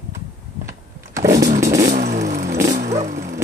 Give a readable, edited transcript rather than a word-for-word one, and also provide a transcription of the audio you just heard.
(no speech)